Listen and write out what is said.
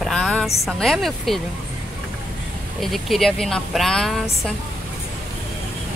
Praça, né, meu filho? Ele queria vir na praça.